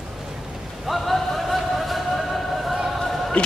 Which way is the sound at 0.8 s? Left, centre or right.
Centre.